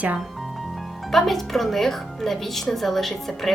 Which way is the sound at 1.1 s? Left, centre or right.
Centre.